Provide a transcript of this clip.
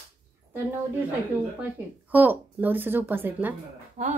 तर 9 दिवसाचे उपास आहेत. हो, 9 दिवसाचे उपवास आहेत ना? हा.